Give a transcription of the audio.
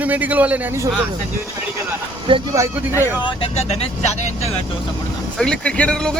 Medical वाले ज्ञानेश्वर. संजीवनी medical वाला. त्यांची बायको तिकडे. नाही हो, त्यांचा धनेश जाधव यांच्या घर तो समोरचा. सगळे क्रिकेटर लोक.